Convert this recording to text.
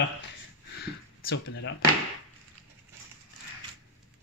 Let's open it up.